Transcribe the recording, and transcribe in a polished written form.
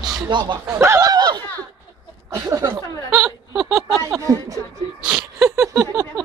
No, ma Vai, Monza.